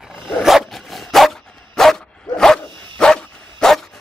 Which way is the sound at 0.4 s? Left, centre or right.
Centre.